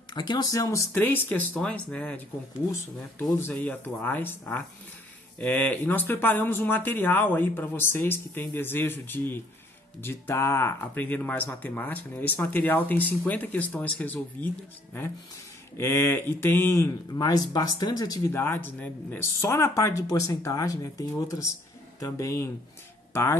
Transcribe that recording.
Aqui nós fizemos três questões, né, de concurso, né, todos aí atuais, tá? E nós preparamos um material aí para vocês que têm desejo de estar aprendendo mais matemática, né? Esse material tem 50 questões resolvidas, né? E tem mais bastantes atividades, né? Só na parte de porcentagem, né? Tem outras também partes.